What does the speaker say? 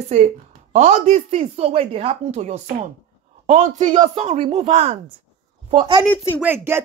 Say all these things so wey dey happen to your son, until your son remove hand for anything wey get.